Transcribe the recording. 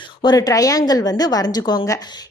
ஒரு ட்ரையாங்கிள் வந்து வரைஞ்சிக்கோங்க.